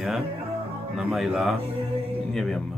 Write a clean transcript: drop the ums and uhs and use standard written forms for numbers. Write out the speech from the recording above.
Na maila. Nie wiem.